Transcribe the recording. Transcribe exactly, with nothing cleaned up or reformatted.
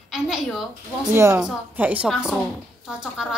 Enek yo wong sing Iya, gak iso gak iso langsung cocok karo.